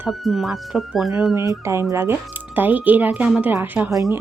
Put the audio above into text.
মাত্র 15 minute time লাগে। তাই এর আগে আমাদের আসা হয়নি।